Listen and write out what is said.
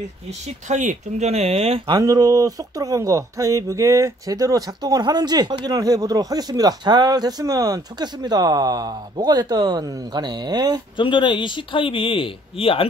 이 C타입 좀 전에 안으로 쏙 들어간 거 타입 이게 제대로 작동을 하는지 확인을 해 보도록 하겠습니다. 잘 됐으면 좋겠습니다. 뭐가 됐던 간에 좀 전에 이 C타입이 이 안